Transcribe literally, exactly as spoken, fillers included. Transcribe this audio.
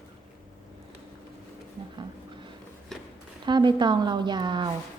นะคะ ถ้าใบตองเรายาว